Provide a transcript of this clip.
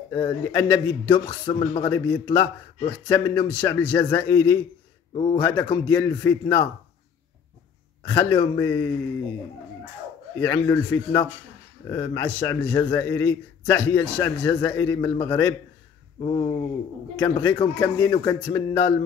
لأن بيدهم خصهم المغرب يطلع، وحتى منهم الشعب الجزائري. وهذاكم ديال الفتنة خليهم يعملوا الفتنة مع الشعب الجزائري. تحية للشعب الجزائري من المغرب، وكنبغيكم كاملين وكنتمنى.